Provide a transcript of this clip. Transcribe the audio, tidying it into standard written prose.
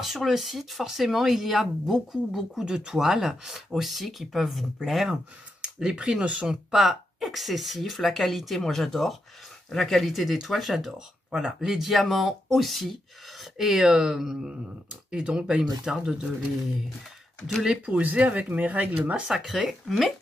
Sur le site, forcément, il y a beaucoup, beaucoup de toiles aussi qui peuvent vous plaire. Les prix ne sont pas excessifs. La qualité, moi, j'adore. La qualité des toiles, j'adore. Voilà. Les diamants aussi. Et donc, il me tarde de les poser avec mes règles massacrées. Mais